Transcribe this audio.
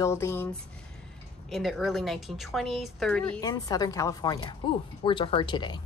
Buildings in the early 1920s, 30s in Southern California. Ooh, words are hard today.